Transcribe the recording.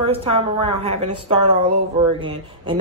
First time around having to start all over again. And